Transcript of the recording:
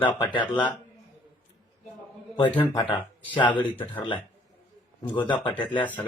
पट्ट्यातला पैठण फाटा शहागड इथं ठरलाय. गोदापट्ट्यातल्या सगळ्या.